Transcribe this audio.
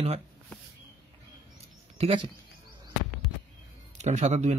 হয়, ঠিক আছে? কারণ 7 আর 2।